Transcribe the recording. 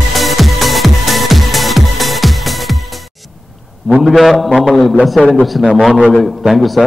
ముందుగా మమ్మల్ని బ్లెస్ చేయడానికి వచ్చిన మోహన్ బాబు గారికి thank you sir.